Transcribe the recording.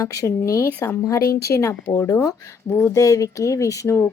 హిరణ్యాక్షుణ్ణి సంహరించినప్పుడు భూదేవికి విష్ణువు.